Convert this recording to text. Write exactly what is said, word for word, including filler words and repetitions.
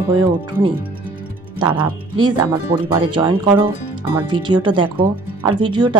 হয়ে ওঠোনি, তারা প্লিজ আমার পরিবারে জয়েন করো, আমার ভিডিওটা দেখো। আর ভিডিওটা।